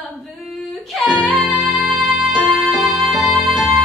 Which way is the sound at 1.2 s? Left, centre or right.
Centre.